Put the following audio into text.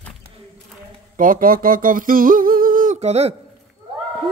ကိး ကိး ကိး ကိးပသူ, ကိးသၢ.